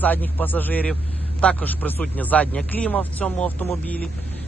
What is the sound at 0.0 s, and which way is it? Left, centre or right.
Speech, centre.